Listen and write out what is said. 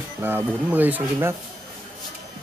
là 40 cm.